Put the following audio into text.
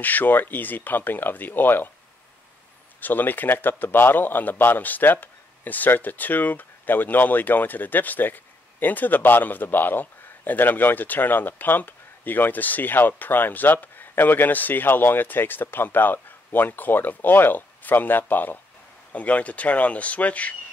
Ensure easy pumping of the oil. So let me connect up the bottle on the bottom step, insert the tube that would normally go into the dipstick into the bottom of the bottle, and then I'm going to turn on the pump. You're going to see how it primes up, and we're going to see how long it takes to pump out 1 quart of oil from that bottle. I'm going to turn on the switch.